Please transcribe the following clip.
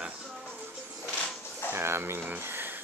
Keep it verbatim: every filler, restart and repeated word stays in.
Aming.